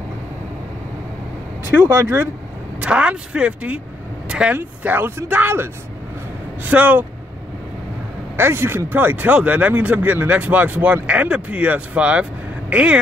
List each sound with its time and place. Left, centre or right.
1.8 s speech: right
4.6 s speech: right
8.4 s speech: right; by 13.0 s centre